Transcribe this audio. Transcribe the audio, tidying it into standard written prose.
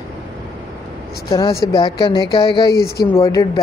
इस तरह से बैक का नेक आएगा। ये इसकी एम्ब्रॉयडर्ड।